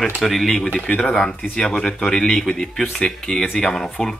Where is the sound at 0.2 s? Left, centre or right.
Centre.